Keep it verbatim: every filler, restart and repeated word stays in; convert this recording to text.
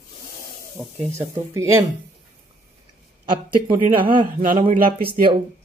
Okay, sa two P M. Uptick mo din na ha. Nana mo'y lapis diya og.